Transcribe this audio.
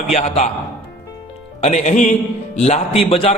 આવ્યા હતા અને અહીં લાતી બજાર.